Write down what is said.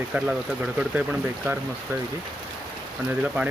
बेकार लागत होतं, गडगडतंय पण बेकार मस्त आहे की. आणि नदीला पाणी.